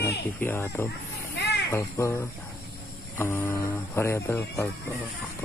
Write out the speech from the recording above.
VVA atau valve variable valve.